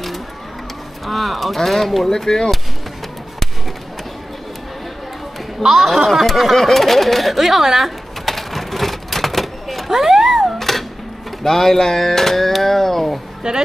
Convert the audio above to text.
โอเค หมุนเลยฟิล อ๋อ เอ้ยออกเลยนะ มาแล้ว ได้แล้ว จะได้